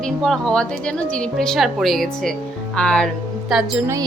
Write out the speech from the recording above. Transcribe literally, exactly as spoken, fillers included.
দিন পর হওয়াতে যেন যিনি প্রেশার পড়ে গেছে, আর তার জন্যই।